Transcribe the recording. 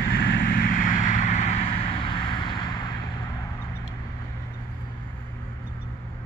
(no speech)